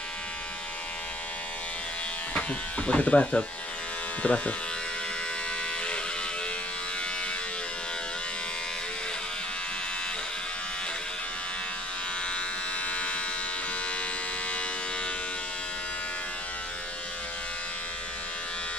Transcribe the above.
Look at the bathtub. Look at the bathtub.